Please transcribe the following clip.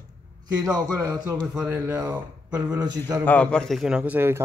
Sì, no, quello era solo per velocizzare un po' il deck. Ah, a parte che una cosa che